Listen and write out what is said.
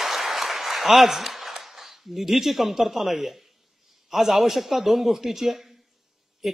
आज निधीची कमतरता नाही आहे. आज आवश्यकता दोन गोष्टीची आहे.